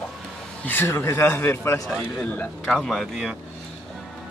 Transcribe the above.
Y eso es lo que se va a hacer para salir de la cama, tío.